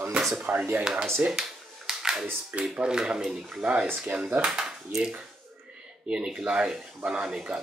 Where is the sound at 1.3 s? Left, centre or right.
Centre.